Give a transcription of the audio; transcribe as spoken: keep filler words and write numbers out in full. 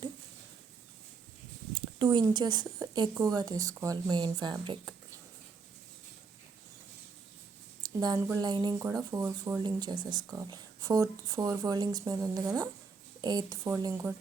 Two inches ఎక్కువగా తీసుకోవాలి main fabric. దాని కూడా లైనింగ్ కూడా ఫోర్ ఫోల్డింగ్ చేసేసుకోవాలి. Four four foldings మీద ఉంది కదా, ఎయిత్ ఫోల్డింగ్ కూడా.